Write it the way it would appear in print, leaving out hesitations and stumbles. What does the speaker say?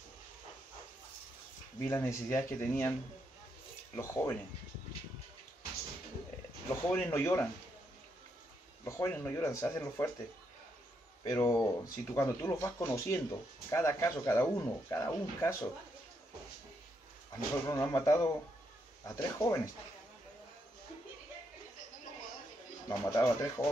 Vi las necesidades que tenían los jóvenes. Los jóvenes no lloran. Los jóvenes no lloran, se hacen los fuertes. Pero cuando tú los vas conociendo, cada caso, cada uno, cada un caso, a nosotros nos han matado a tres jóvenes. Nos han matado a tres jóvenes.